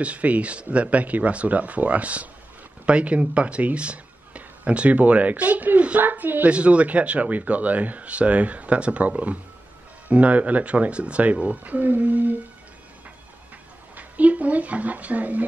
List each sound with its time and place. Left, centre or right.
0.0 s speech: right
13.9 s speech: right